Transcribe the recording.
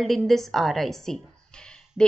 In this RIC. They